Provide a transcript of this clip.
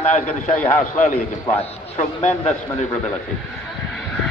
Now he's going to show you how slowly he can fly. Tremendous maneuverability.